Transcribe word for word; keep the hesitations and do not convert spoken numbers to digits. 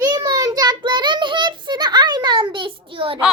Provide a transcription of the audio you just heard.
Oyuncakların hepsini aynı anda istiyorum.